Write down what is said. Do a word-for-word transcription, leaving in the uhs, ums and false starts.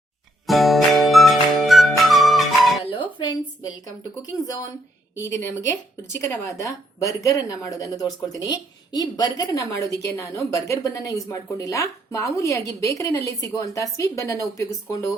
Hello friends, welcome to Cooking Zone. ಈ ದಿನ ನಮಗೆ ರುಚಿಕರವಾದ ಬರ್ಗರ್ ಅನ್ನ ಮಾಡೋದನ್ನು ತೋರಿಸ್ಕೊಡ್ತೀನಿ. ಈ ಬರ್ಗರ್ ಅನ್ನ ಮಾಡೋದಕ್ಕೆ ನಾನು ಬರ್ಗರ್ ಬನ್ನನ್ನ ಯೂಸ್ ಮಾಡ್ಕೊಂಡಿಲ್ಲ. ಮಾಮೂಲಿಯಾಗಿ ಬೇಕರಿನಲ್ಲಿ ಸಿಗುವಂತ ಸ್ವೀಟ್ ಬನ್ನನ್ನ ಉಪಯೋಗಿಸ್ಕೊಂಡು.